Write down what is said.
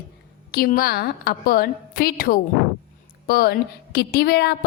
किंवा आपण फिट होऊ. पण किती वेळा आपण